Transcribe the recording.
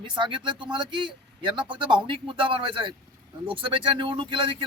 मी सांगितलंय तुम्हाला की यांना फक्त भावनिक मुद्दा बनवायचा आहे. लोकसभेच्या निवडणुकीला देखील.